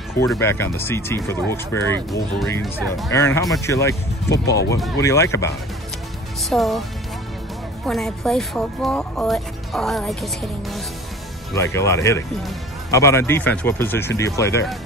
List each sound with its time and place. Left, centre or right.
0.3 s speech: centre
3.4 s speech: centre
4.3 s speech: left
4.9 s speech: centre
6.5 s speech: centre
7.8 s speech: centre
11.5 s speech: centre